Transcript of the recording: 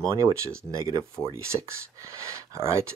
Ammonia, which is negative 46. All right.